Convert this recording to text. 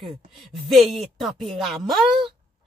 Veye tanperaman l.